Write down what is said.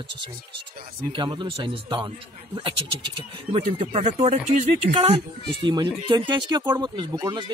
ژٕ ساینٹِسٹ۔ دوٚپُن، کیٛاہ مطلب؟ ساینس دان چھُ۔ دوٚپُن، اچھا، اچھا، اچھا، اچھا۔ یِمے تِم کیٛاہ پروڈکٹ وروڈکٹ چیٖز ویٖز چھِ کڑان؟ مےٚ دوٚپُس، تی مٲنِو تُہۍ، تٔمۍ تہِ آسہِ کینٛہہ کوٚڑمُت۔ مےٚ دوٚپُس، بہٕ کوٚڑنَس۔